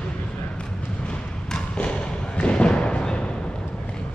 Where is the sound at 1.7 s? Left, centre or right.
Left.